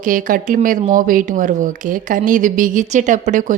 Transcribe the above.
Okay, కట్ల మీద మోపేయటం వరకు okay, కానీ ఇది బిగించేటప్పుడే.